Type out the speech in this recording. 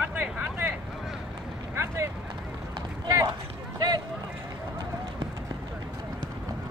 Hát đi, hát đi. Hát đi. Lên, lên.